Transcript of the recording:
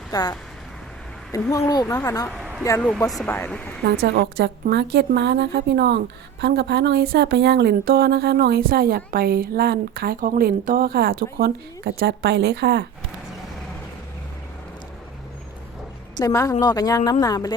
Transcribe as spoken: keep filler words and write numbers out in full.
ก็ เป็นห่วงลูกเนาะค่ะเนาะอย่าลูกบ่สบายนะคะ หลังจากออกจาก market มานะคะ พี่น้องพันกับพาน้องเอซ่าไปย่างเล่นต่อนะคะน้องเอซ่าอยากไปร้านขายของเล่นต่อค่ะ ทุกคนก็จัดไปเลยค่ะ ได้มาข้างนอกก็ย่างน้ำหนาไปเลย.